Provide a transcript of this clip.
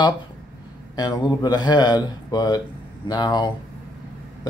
Up and a little bit ahead, but now.